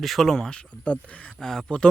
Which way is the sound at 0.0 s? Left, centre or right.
Centre.